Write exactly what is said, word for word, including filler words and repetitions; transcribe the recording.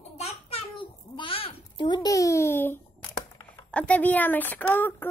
Tudy. Otevíráme školku.